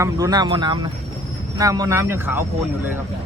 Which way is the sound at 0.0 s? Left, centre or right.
Centre.